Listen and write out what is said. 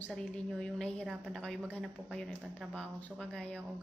Sarili nyo, yung nahihirapan na kayo, maghanap po kayo ng ibang trabaho. So, kagaya ko.